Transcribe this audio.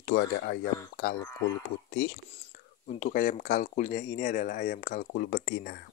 Itu ada ayam kalkul putih. Untuk ayam kalkulnya ini adalah ayam kalkul betina.